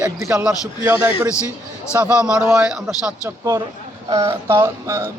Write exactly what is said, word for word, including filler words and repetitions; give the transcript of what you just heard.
একদিকে আল্লাহর শুকরিয়া আদায় করেছি। সাফা মারওয়ায় আমরা সাত চক্কর তা।